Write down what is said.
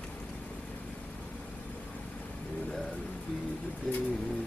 That'll be the day.